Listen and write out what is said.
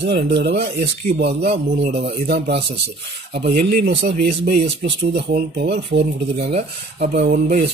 ரெண்டு தடவை, எஸ் கியூபாக இருந்தால் மூணு தடவை. இதுதான் ப்ராசஸ். அப்போ L inverse of s by s plus two the whole power ஃபோர்னு கொடுத்துருக்காங்க. அப்போ one by S.